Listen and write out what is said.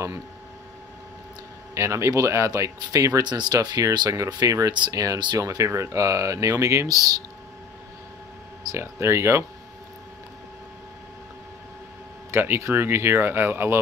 And I'm able to add like favorites and stuff here, so I can go to favorites and see all my favorite Naomi games. So yeah, there you go. Got Ikaruga here. I love